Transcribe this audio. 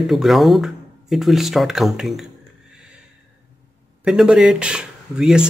To ground, it will start counting. Pin number 8, VSS.